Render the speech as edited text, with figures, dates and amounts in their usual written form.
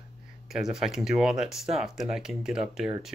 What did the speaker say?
Because if I can do all that stuff, then I can get up there to